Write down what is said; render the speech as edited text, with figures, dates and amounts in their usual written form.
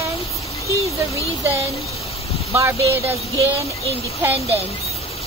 He's the reason Barbados gained independence.